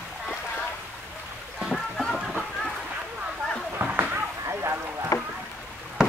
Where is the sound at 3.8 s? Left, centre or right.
Right.